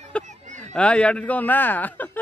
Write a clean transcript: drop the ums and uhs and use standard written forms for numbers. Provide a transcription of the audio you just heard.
Iar gone na.